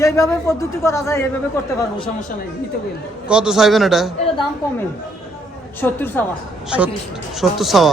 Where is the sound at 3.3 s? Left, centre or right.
Centre.